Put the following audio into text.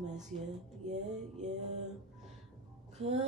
Mess, yeah.